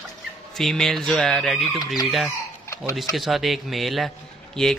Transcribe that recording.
Female जो है ready to breed है और इसके साथ एक मेल है। ये।